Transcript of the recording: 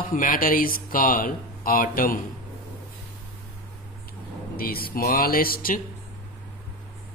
Matter is called atom. The smallest.